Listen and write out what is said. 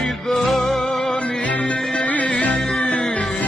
Ειδώνει.